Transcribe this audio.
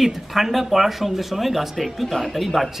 ঠান্ডা পড়ার সঙ্গে সঙ্গে গাছটা একটু তাড়াতাড়ি বাড়ছে।